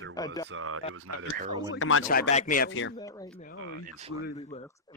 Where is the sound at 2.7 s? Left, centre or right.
Left.